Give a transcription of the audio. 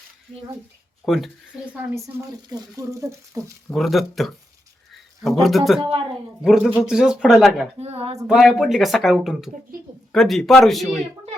मी म्हणते. कोण? श्री स्वामी समर्थ गुरुदत्त. गुरुदत्त. गुरुदत्त. दत्ताचा वार आहे आज. गुरुदत्त तुझ्याच पुढे लागा. हो, आज. पाया पडली का सकाळी उठून तू? पडली की. कधी? पारुशी होय. कुठे?